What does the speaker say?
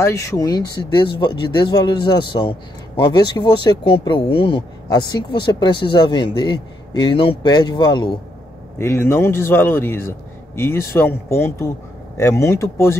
Baixo índice de desvalorização. Uma vez que você compra o Uno, assim que você precisar vender, ele não perde valor, ele não desvaloriza. E isso é um ponto muito positivo.